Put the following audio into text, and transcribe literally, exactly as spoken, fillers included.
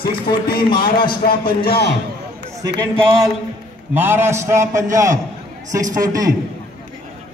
Six forty Maharashtra Punjab. Second call Maharashtra Punjab six forty.